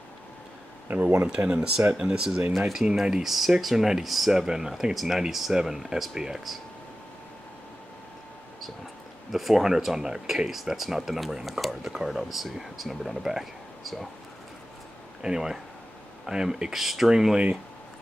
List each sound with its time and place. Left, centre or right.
0.8 s speech: right
1.6 s speech: centre
9.3 s speech: centre
15.2 s speech: centre